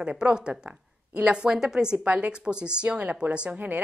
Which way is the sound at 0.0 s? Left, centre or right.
Right.